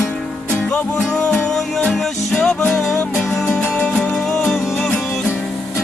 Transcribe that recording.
خواب و رویای شبم بود.